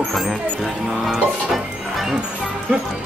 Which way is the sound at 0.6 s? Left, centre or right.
Centre.